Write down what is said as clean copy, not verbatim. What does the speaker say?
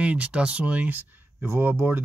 Meditações, eu vou abordar.